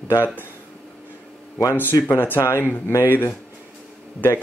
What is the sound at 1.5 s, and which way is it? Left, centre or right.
Speech, left.